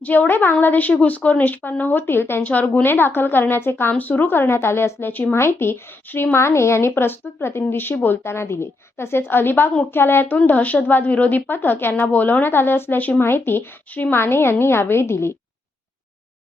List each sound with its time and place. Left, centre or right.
0.0 s a woman's voice: left
2.4 s a woman's voice: left
10.3 s a woman's voice: left
13.2 s a woman's voice: left